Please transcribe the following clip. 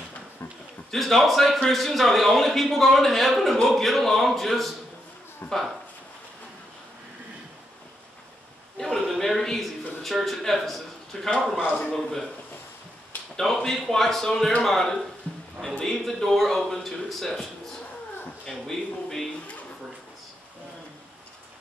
Just don't say Christians are the only people going to heaven and we'll get along just fine. It would have been very easy for the church at Ephesus to compromise a little bit. Don't be quite so narrow-minded and leave the door open to exceptions, and we will be friends.